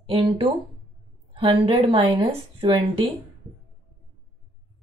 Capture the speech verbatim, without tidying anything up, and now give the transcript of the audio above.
into hundred minus twenty.